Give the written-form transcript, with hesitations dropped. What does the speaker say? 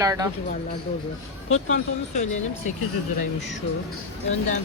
Bu civarlarda oluyor. Kot pantolonu söyleyelim, 800 liraymış şu. Önden.